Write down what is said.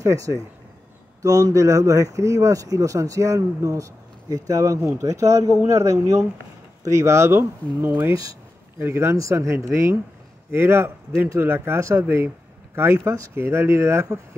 Donde los escribas y los ancianos estaban juntos. Esto es algo, una reunión privado, no es el gran Sanedrín, era dentro de la casa de Caifás, que era el liderazgo,